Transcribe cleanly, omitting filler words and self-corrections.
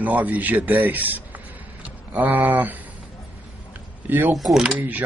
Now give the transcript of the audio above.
9G10. E eu colei já.